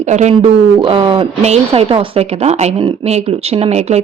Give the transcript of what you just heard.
రెండు నెయిల్స్ అయితే వస్తాయి కదా, I mean మేకులు, చిన్న మేకులు.